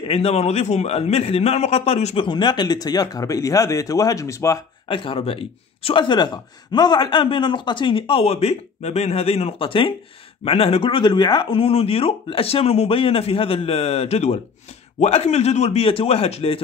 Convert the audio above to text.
عندما نضيف الملح للماء المقطر يصبح ناقل للتيار الكهربائي، لهذا يتوهج المصباح الكهربائي. سؤال 3، نضع الآن بين النقطتين A و B، ما بين هذين النقطتين، معناه نقلعوا ذا الوعاء ونولوا نديروا الأجسام المبينة في هذا الجدول، وأكمل جدول B يتوهج لا.